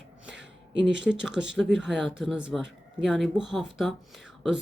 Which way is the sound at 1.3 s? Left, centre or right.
Right.